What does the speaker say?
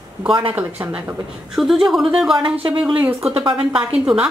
গয়না কালেকশন দেখাবে। শুধু যে হলুদের গয়না হিসেবে এগুলো ইউজ করতে পারবেন তা কিন্তু না।